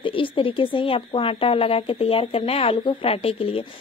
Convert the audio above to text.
तो इस तरीके से ही आपको आटा लगा के तैयार करना है आलू के पराठे के लिए।